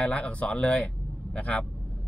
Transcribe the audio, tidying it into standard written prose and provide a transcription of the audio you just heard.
ลักษณ์อักษรเลยนะครับ